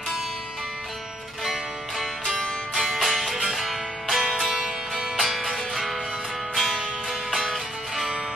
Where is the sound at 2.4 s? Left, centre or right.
Left.